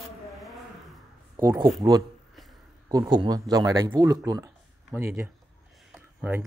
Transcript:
Côn khủng luôn. Côn khủng luôn, dòng này đánh vũ lực luôn ạ. Nó nhìn chưa? Đánh.